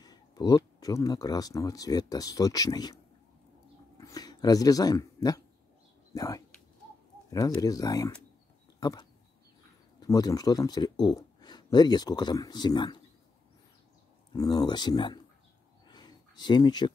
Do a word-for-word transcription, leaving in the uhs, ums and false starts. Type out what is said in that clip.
Плод темно-красного цвета, сочный. Разрезаем, да? Давай. Разрезаем. Оп. Смотрим, что там. О, смотрите, сколько там семян. Много семян. Семечек.